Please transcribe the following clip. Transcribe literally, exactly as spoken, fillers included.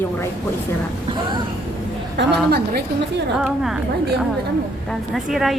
Yung right ko isira. Tama Oo. naman, right yung nasira. Oo nga. Diba? Hindi ang Oo. ano. Tas nasira.